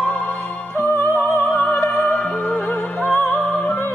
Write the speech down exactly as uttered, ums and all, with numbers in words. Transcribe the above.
ただ二人。